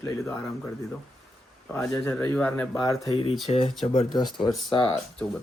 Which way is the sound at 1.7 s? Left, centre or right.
Centre.